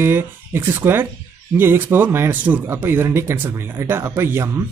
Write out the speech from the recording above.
X square, இங்கே X power minus 2 இருக்குது. அப்போ இது ரெண்டையும் கேன்சல் பண்ணிடலாம், ரைட்டா? அப்போ எம்.